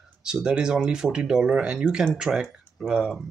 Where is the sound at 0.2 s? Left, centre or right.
Centre.